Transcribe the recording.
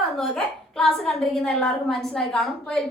എന്നൊക്കെ ക്ലാസ് കണ്ടിരിക്കുന്ന എല്ലാവർക്കും മനസ്സിലായി കാണും. ഇപ്പൊ.